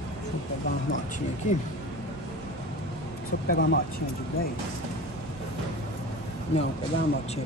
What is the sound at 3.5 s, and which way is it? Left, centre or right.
Speech, left.